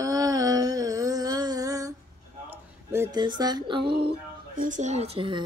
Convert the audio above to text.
But there's like no time.